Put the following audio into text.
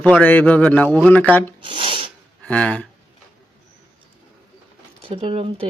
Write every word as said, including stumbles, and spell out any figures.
পরে এইভাবে না, ওখানে কাট। হ্যাঁ। ছোট লোম তো।